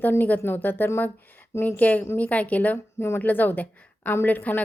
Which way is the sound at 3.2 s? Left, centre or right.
Left.